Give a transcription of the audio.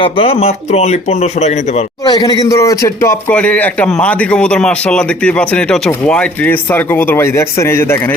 আপনারা মাত্র অনলি 1500 টাকা নিতে পারবেন। এখানে কিন্তু রয়েছে টপ কোয়ালিটির একটা মাদি কবুতর, মাশাআল্লাহ দেখতেই পাচ্ছেন। এটা হচ্ছে হোয়াইট রেসার কবুতর ভাই, দেখছেন? এই যে দেখেন,